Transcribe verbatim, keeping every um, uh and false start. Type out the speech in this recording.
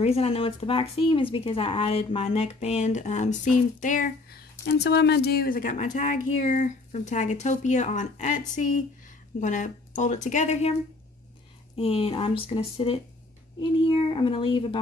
The reason I know it's the back seam is because I added my neckband um, seam there. And so what I'm gonna do is I got my tag here from Tagotopia on Etsy. I'm gonna fold it together here, and I'm just gonna sit it in here. I'm gonna leave about